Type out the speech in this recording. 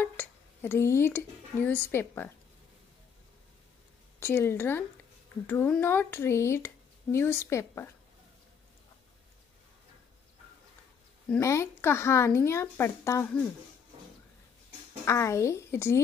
Read newspaper. Children do not read newspaper. मैं कहानियाँ पढ़ता हूँ। I read.